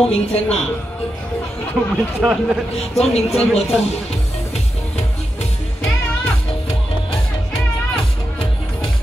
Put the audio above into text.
明珍啊，周明珍，我周。